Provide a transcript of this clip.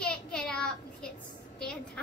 Can't get up, you can't stand up.